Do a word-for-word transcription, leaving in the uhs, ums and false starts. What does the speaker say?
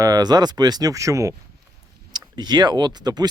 Е, Зараз поясню чому. Є, от, допустим,